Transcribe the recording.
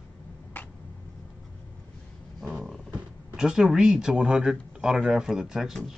Justin Reid to 100 autograph for the Texans.